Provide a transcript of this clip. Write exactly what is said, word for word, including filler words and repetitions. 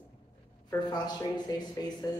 For fostering safe spaces.